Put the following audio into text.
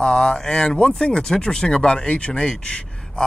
And one thing that's interesting about H&H,